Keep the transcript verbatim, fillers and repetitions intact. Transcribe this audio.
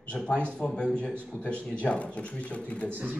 Że państwo będzie skutecznie działać. Oczywiście od tych decyzji.